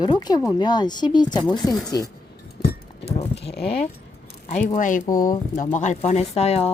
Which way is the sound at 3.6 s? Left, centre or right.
Left.